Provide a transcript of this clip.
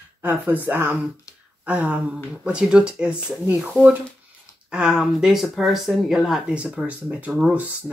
Wat je doet is niet goed. Deze person, je laat deze person met rust.